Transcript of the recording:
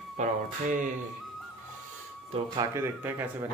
पराठे। तो खा के देखते हैं कैसे बने।